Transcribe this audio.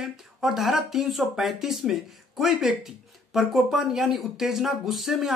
और धारा 335 में कोई व्यक्ति प्रकोपन यानी उत्तेजना, गुस्से में।